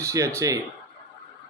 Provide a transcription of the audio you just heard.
શિષ્ય છે.